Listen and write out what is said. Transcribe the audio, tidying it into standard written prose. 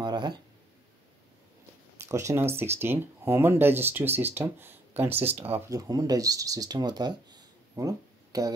हमारा है question number 16, human digestive system consist of. जो human digestive system होता है वो क्या?